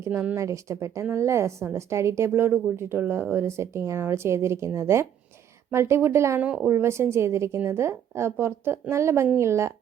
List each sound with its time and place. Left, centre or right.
0.0 s a woman's voice: right
3.4 s a woman's voice: right
6.4 s a woman's voice: centre
6.7 s a woman's voice: right